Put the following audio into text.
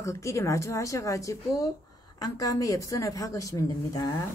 그끼리 마주하셔가지고 안감에 옆선을 박으시면 됩니다.